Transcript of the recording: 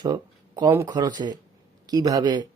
কম খরচে কিভাবে।